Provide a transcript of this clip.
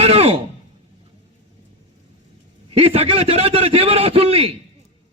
ఈ సకల చరాచర జీవరాశుల్ని.